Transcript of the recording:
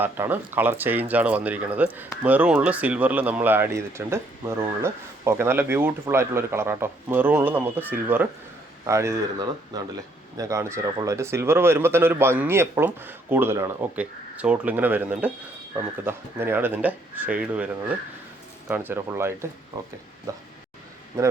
ചാർട്ടാണ്. Colour ചേഞ്ചാണ് വന്നിരിക്കുന്നത്. മെറൂണിൽ സിൽവറിൽ നമ്മൾ add ചെയ്തിട്ടുണ്ട്. മെറൂണിൽ, ഓക്കെ, നല്ല ബ്യൂട്ടിഫുൾ ആയിട്ടുള്ളൊരു കളറാട്ടോ. മെറൂണിൽ നമുക്ക് സിൽവർ ആഡ് ചെയ്ത് വരുന്നതാണ്. ഇതാണ്ടല്ലേ, ഞാൻ കാണിച്ചു തരാം ഫുള്ളായിട്ട്. സിൽവർ വരുമ്പോൾ തന്നെ ഒരു ഭംഗി എപ്പോഴും കൂടുതലാണ്. ഓക്കെ, ചോട്ടിൽ ഇങ്ങനെ വരുന്നുണ്ട്. നമുക്കിതാ ഇങ്ങനെയാണ് ഇതിന്റെ ഷെയ്ഡ് വരുന്നത്. കാണിച്ചു തരാം ഫുള്ളായിട്ട്. ഓക്കെ, ഇതാ ഇങ്ങനെ.